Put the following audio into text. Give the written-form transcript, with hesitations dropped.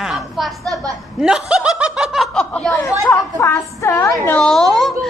Talk faster, but No. Your words Talk faster? No.